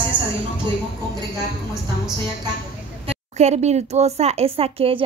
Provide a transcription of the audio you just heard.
Gracias a Dios nos pudimos congregar como estamos hoy acá. Mujer virtuosa es aquella.